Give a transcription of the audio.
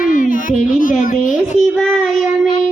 தெளிந்ததே சிவாயமே.